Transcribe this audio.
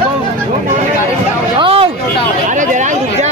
अरे जरा।